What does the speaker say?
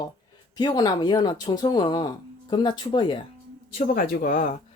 비 오고 나면 얘는 청송은 겁나 추워요. 추워가지고.